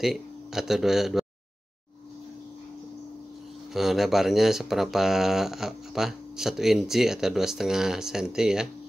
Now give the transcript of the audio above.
atau 2 lebarnya seberapa 1 inci atau 2,5 cm ya.